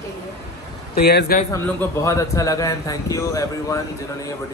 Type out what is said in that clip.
तो yes guys, हम लोगों को बहुत अच्छा लगा and thank you everyone जिन्होंने ये वीडियो।